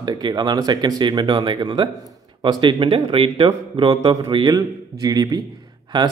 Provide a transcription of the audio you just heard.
Decade. അതാണ് second statement വന്നേക്കുന്നത്. First statement, rate of growth of real GDP has